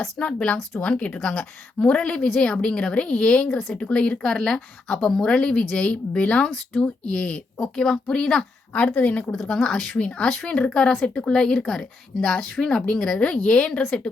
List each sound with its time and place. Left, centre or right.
0.2 s a woman's voice: left
7.6 s a woman's voice: centre
9.0 s a woman's voice: left
9.3 s a woman's voice: centre